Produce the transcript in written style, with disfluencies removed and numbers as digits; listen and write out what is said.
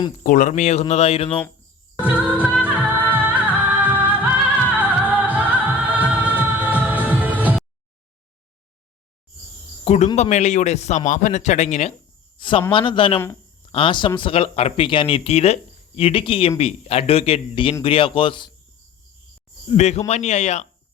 കുളിർമയേകുന്നതായിരുന്നു. കുടുംബമേളയുടെ സമാപന ചടങ്ങിന് സമ്മാനദാനം ആശംസകൾ അർപ്പിക്കാനെത്തിയത് Idukki MP advocate Dean Kuriakose. ബഹുമാന്യയായ.